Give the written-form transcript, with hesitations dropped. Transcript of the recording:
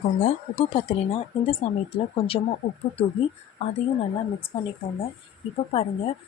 உப்பு பத்தலைன்னா இந்த சமயத்தில் கொஞ்சமாக உப்பு தூவி அதையும் நல்லா மிக்ஸ் பண்ணிக்கோங்க. இப்போ பாருங்கள்.